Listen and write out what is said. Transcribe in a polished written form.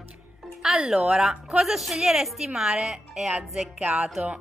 Allora, cosa sceglieresti mare è azzeccato.